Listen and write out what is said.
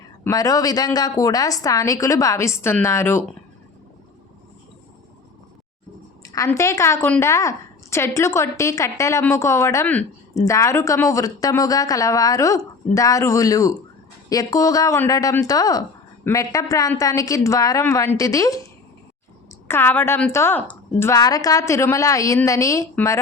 మరో విధంగా కూడా స్థానికులు భావిస్తున్నారు. అంతేకాకుండా చెట్లు కొట్టి కట్టెలమ్ముకోవడం, దారుకము వృత్తముగా కలవారు దారువులు ఎక్కువగా ఉండటంతో మెట్ట ప్రాంతానికి ద్వారం వంటిది కావడంతో ద్వారకా తిరుమల అయిందని మరో.